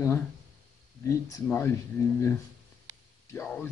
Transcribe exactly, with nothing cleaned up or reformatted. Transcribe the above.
Wie zum Beispiel die.